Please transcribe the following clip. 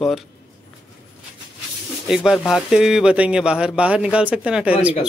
और एक बार भागते हुए भी बताएंगे, बाहर बाहर निकाल सकते हैं ना टेरेस पर?